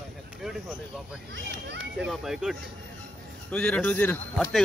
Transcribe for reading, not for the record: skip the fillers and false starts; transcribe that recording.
Beautiful. Good. 2-0 2-0.